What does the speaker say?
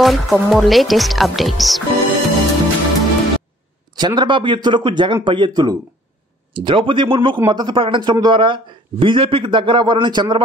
For more latest updates. Chandrababu ఎత్తులకు Jagan పై ఎత్తులు. ద్రౌపది ముర్ముకు మద్దతు ప్రకటించడం ద్వారా బీజేపీకి దగ్గరవ్వాలని చంద్రబాబు.